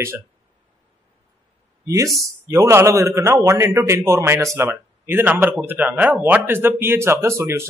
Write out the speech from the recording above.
Is எவ்வளவு அளவு இருக்குன்னா 1 into 10 power minus 11. இது நம்பர் கொடுத்துட்டாங்க. What is the pH of the solution?